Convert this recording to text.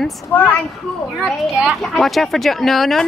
Well, I'm cool, right? Watch out for Joe. No, no,